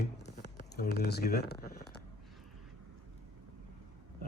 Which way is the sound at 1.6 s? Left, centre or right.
Left.